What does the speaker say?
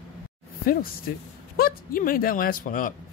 Fiddlestick. What? You made that last one up.